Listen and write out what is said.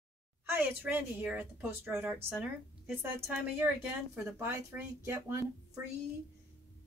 Hi, it's Randy here at the Post Road Art Center. It's that time of year again for the buy three, get one free.